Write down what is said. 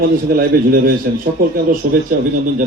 আমাদের সঙ্গে লাইভে জুড়ে রয়েছেন। সকলকে আমরা শুভেচ্ছা অভিনন্দন।